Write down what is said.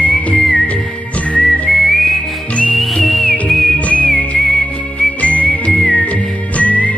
(no speech)